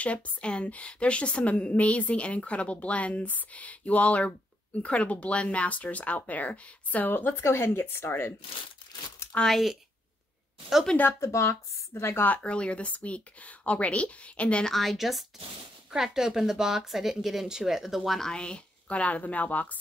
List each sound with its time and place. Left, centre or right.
0.0 s a woman's voice: left
7.1 s speech: left
7.4 s speech: left
9.3 s speech: left
11.1 s speech: left
11.9 s speech: left
12.4 s a woman's voice: left
14.7 s a woman's voice: centre
15.9 s speech: centre
18.0 s a woman's voice: centre
18.3 s a woman's voice: centre